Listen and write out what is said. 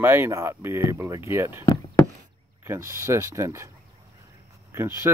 May not be able to get consistent